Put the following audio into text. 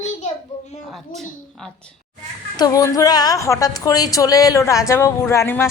আচ্ছা আচ্ছা। তো বন্ধুরা, হঠাৎ করেই চলে এলো রাজাবাবু রানিমার।